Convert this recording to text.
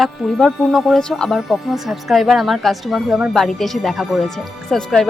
পরিবার পূর্ণ করেছো, আবার কখনো সাবস্ক্রাইবার আমার কাস্টমার হয়ে আমার বাড়িতে এসে দেখা করেছে। সাবস্ক্রাইবার।